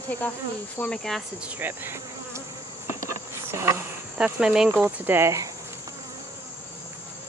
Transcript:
Take off the formic acid strip. So that's my main goal today.